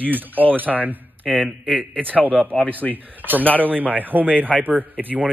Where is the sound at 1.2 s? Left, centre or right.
Centre.